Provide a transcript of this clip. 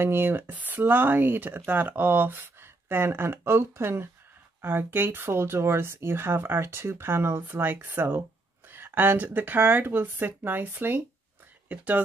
When you slide that off then and open our gatefold doors, you have our two panels like so. And the card will sit nicely. It does.